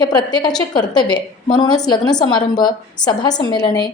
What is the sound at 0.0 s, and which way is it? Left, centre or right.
Speech, centre.